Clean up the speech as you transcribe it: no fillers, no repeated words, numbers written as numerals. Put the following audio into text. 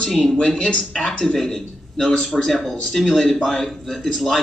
When it's activated, notice, for example, stimulated by its